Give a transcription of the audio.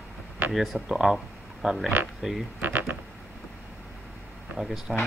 ये सब तो आप कर लें, सही है। पाकिस्तानी।